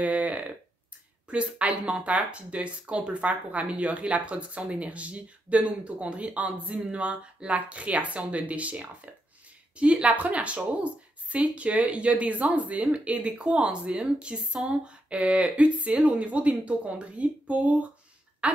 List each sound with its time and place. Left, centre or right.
0.0 s a sound: right
1.3 s a woman's voice: right
16.0 s a woman's voice: right
16.3 s speech: right